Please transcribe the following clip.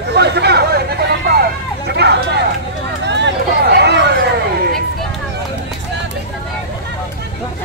Cepat, cepat. Cepat.